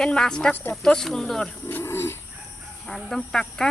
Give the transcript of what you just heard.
মাছটা কত সুন্দর, একদম টাটকা।